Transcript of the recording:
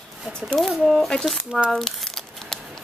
It's adorable. I just love